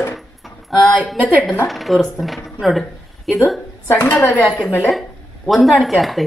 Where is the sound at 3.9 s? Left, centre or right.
Left.